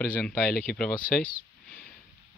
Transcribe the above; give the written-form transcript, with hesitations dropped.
Apresentar ele aqui para vocês.